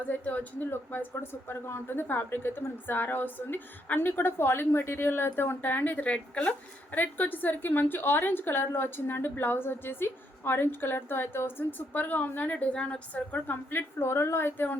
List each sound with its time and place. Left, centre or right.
0.0 s a woman's voice: left
6.9 s a woman's voice: left